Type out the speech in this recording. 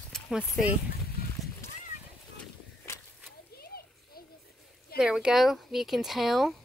Let's see. There we go. If you can tell.